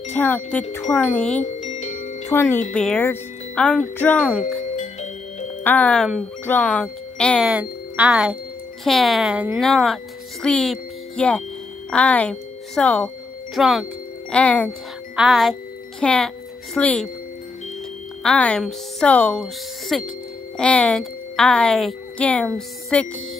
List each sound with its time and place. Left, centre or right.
0.1 s wind chime: centre
1.4 s glockenspiel: left
2.2 s wind chime: centre
2.7 s speech: centre
4.4 s music: left
5.6 s speech: centre
14.3 s wind chime: centre
15.1 s speech: centre
18.2 s a woman's voice: centre